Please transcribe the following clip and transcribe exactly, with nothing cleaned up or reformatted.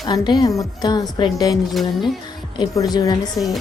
అంటే మొత్తం స్ప్రెడ్ అయింది చూడండి. ఇప్పుడు చూడండి.